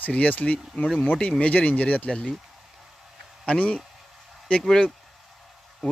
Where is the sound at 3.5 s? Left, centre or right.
Left.